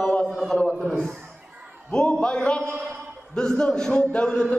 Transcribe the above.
داۋاسىنى قىلىۋاتىمىز. بۇ بايراق بىزنىڭ شۇ دۆلىتىمىز.